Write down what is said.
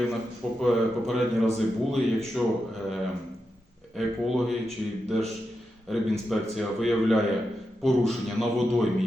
На попередні рази були, якщо екологи чи Держрибінспекція виявляє порушення на водоймі.